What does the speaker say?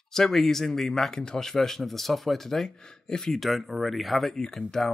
So we're using the Macintosh version of the software today. If you don't already have it, you can download